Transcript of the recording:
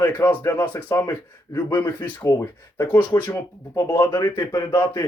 Якраз для наших самих любимих військових. Також хочемо поблагодарити і передати.